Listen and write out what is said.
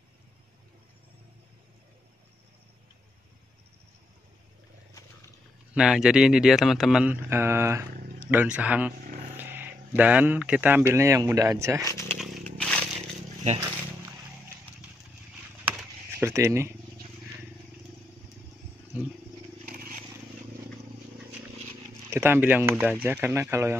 Nah, jadi ini dia teman-teman, daun sahang, dan kita ambilnya yang muda aja ya, seperti ini. Kita ambil yang muda aja karena kalau yang